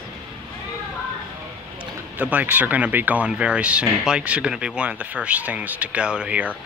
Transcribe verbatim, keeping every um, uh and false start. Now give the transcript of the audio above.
The bikes are gonna be gone very soon. Bikes are gonna be one of the first things to go here.